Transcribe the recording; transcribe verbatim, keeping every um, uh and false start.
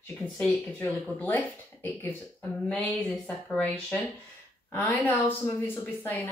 As you can see, it gives really good lift. It gives amazing separation. I know some of you will be saying,